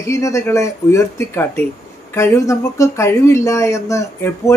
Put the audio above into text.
ബലഹീനതകളെ ഉയർത്തിക്കാട്ടി നമുക്ക് കഴിവില്ല എന്ന് എപ്പോഴും.